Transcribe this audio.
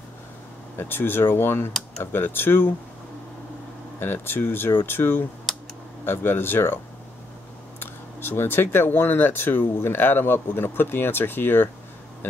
At 201, I've got a 2. And at 202, I've got a 0. So we're going to take that 1 and that 2, we're going to add them up, we're going to put the answer here, and